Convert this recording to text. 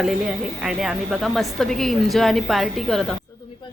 आलेली आहे आणि आम्ही बघा मस्तपैकी एन्जॉय आणि पार्टी करत आहोत. तुम्ही पण.